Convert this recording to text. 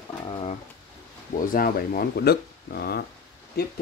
Bộ dao 7 món của Đức. Đó. Tiếp.